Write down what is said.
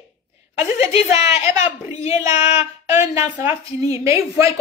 Parce qu'ils se disent, ah, elle va briller là, un an, ça va finir. Mais ils voient.